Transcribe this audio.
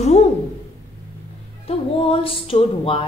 Room. The wall stood wide.